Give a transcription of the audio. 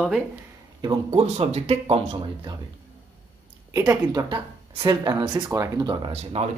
হবে এবং কোন সাবজেক্টে কম সময় দিতে হবে, এটা কিন্তু একটা সেলফ অ্যানালিসিস করা কিন্তু দরকার আছে। নাহলে।